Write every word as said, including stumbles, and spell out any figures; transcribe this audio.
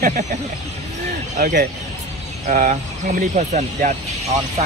Okay. Uh, how many person that on site?